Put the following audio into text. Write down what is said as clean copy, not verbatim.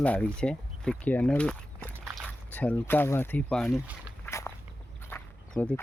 આવી છે, તે કેનલ છલકાવાથી પાણી બધું.